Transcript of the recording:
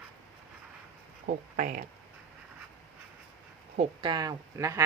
68 69นะคะ